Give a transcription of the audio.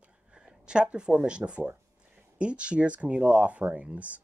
Chapter 4, Mishnah 4. Each year's communal offerings